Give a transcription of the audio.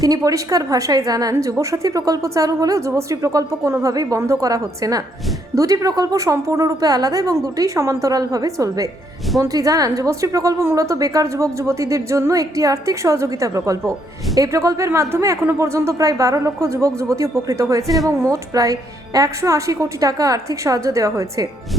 তিনি পরিষ্কার ভাষায় জানান, যুবসাথী প্রকল্প চালু হলেও যুবশ্রী প্রকল্প কোনোভাবেই বন্ধ করা হচ্ছে না। দুটি প্রকল্প সম্পূর্ণরূপে আলাদা এবং দুটিই সমান্তরালভাবে চলবে। মন্ত্রী জানান, যুবশ্রী প্রকল্প মূলত বেকার যুবক যুবতীদের জন্য একটি আর্থিক সহযোগিতা প্রকল্প। এই প্রকল্পের মাধ্যমে এখনো পর্যন্ত প্রায় 12 লক্ষ যুবক যুবতী উপকৃত হয়েছেন এবং মোট প্রায় 180 কোটি টাকা আর্থিক সাহায্য দেওয়া হয়েছে।